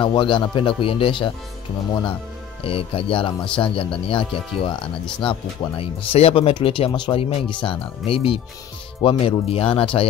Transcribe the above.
Waga anapenda kuiendesha. Tumemwona Kajala Masanja ndani yake akiwa anajisnap huku anaimba. Sasa hapa ametuletea maswali mengi sana, maybe wamerudiana tayari.